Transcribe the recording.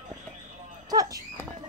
Touch.